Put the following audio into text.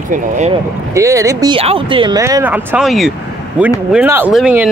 In Atlanta. Yeah, they be out there, man. I'm telling you, we're not living in.